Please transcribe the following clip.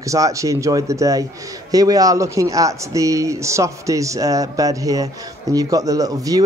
Because I actually enjoyed the day. Here we are looking at the Softies bed here, and you've got the little view.